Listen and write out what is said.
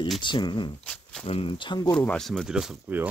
1층은 창고로 말씀을 드렸었고요.